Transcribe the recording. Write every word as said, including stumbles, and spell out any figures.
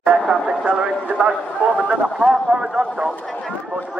Aircraft accelerates, he's about to perform another half horizontal.